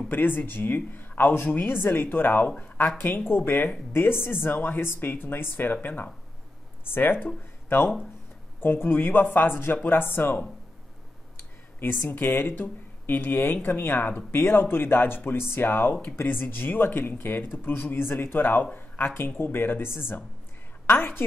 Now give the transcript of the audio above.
Presidir ao juiz eleitoral a quem couber decisão a respeito na esfera penal, certo? Então, concluiu a fase de apuração. Esse inquérito, ele é encaminhado pela autoridade policial que presidiu aquele inquérito para o juiz eleitoral a quem couber a decisão.